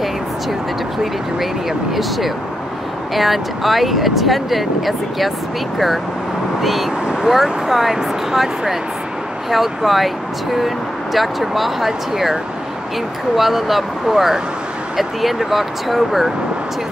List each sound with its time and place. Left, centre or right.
1.4 s speech: centre
6.6 s speech: centre
7.1 s vehicle: centre
7.3 s speech: centre
13.4 s speech: centre